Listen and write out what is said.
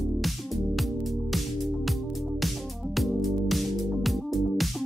(no speech)